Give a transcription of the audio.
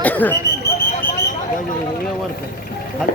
ये वर.